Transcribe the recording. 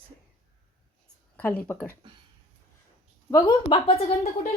खाली पकड. बघू बाप्पाचं गंध कुठे.